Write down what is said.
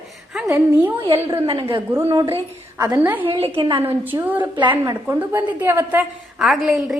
ಹಂಗೆ ನೀವು ಎಲ್ಲರೂ ನನಗೆ ಗುರು ನೋಡ್ರಿ. ಅದನ್ನ ಹೇಳಲಿಕ್ಕೆ ನಾನು ಒಂಚೂರು ಪ್ಲ್ಯಾನ್ ಮಾಡಿಕೊಂಡು ಬಂದಿದ್ದೆ ಅವತ್ತ. ಆಗ್ಲೇ ಇಲ್ರಿ.